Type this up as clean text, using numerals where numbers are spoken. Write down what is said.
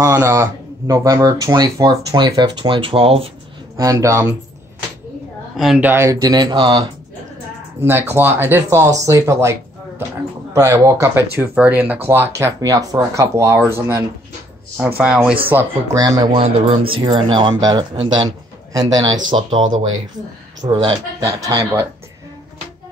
On November 24th, 25th, 2012, and I didn't, that clock, I did fall asleep at like, but I woke up at 2:30 and the clock kept me up for a couple hours, and then I finally slept with Grandma in one of the rooms here, and now I'm better, and then I slept all the way through that time, but.